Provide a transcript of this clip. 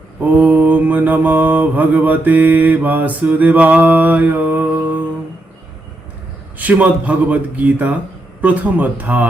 ওম নমো ভগবতে বাসুদেবায়। শ্রীমদ্ ভগবদ্ গীতা প্রথম অধ্যায়।